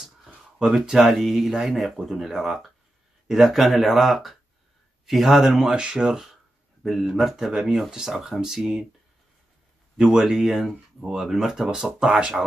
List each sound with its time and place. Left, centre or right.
0.6 s a man's voice: centre
6.8 s speech: centre
9.9 s speech: centre
10.2 s speech: centre